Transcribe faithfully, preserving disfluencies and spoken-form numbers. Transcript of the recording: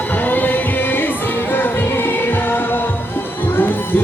ಕೊಲೆಗೆ ಸಿಗಬೇಡ.